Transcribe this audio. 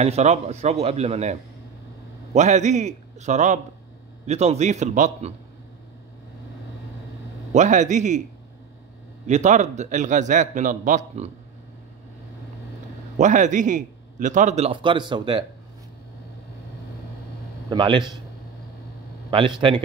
يعني شراب أشربه قبل ما أنام. وهذه شراب لتنظيف البطن، وهذه لطرد الغازات من البطن، وهذه لطرد الأفكار السوداء. معلش معلش تاني.